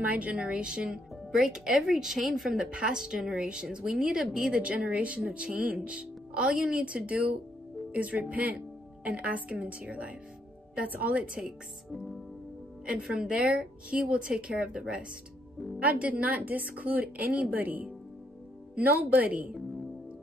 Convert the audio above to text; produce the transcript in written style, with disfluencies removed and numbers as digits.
My generation break every chain from the past generations. We need to be the generation of change. All you need to do is repent and ask Him into your life. That's all it takes. And from there, He will take care of the rest. God did not disclude anybody. Nobody.